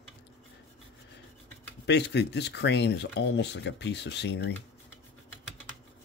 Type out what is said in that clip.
Basically, this crane is almost like a piece of scenery.